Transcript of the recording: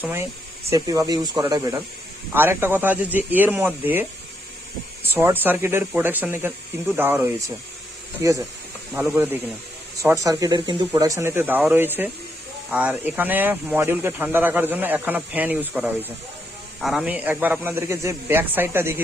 সময় সেফটিভাবে ইউজ করাটা বেটার। আর একটা কথা আছে যে এর মধ্যে শর্ট সার্কিটের প্রোটেকশন কিন্তু দেওয়া রয়েছে, ঠিক আছে? ভালো করে দেখে নিন, শর্ট সার্কিটের কিন্তু প্রোটেকশন এতে দেওয়া রয়েছে। আর এখানে মডিউলকে ঠান্ডা রাখার জন্য একখানা ফ্যান ইউজ করা হয়েছে। আর আমি একবার আপনাদেরকে যে ব্যাক সাইডটা দেখিয়ে